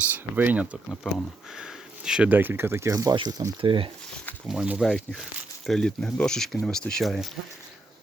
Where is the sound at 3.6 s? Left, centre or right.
Right.